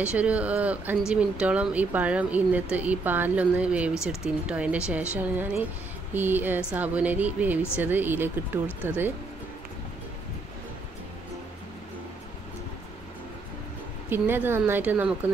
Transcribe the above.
ഏകദേശം ഒരു 5 മിനിറ്റോളം ഈ പഴം ഇന്നത്തെ ഈ പാലിലൊന്ന് വേവിച്ചെടുത്തിന് കേട്ടോ. അതിന്റെ ശേഷമാണ് ഞാൻ ഈ സാബുനരി വേവിച്ചത് ഇതിലേക്ക് ഇട്ട് കൊടുത്തത്. പിന്നെ അത് നന്നായിട്ട് നമുക്ക്